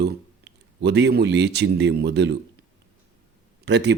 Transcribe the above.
ఉదయము లేచిందే మొదలు ప్రతి